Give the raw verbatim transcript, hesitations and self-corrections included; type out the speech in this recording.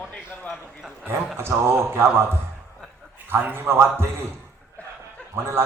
એમ? અચ્છા, ઓ, ક્યા બાત હે. ખાનગીમાં વાત થઈ ગઈ મને લાગે.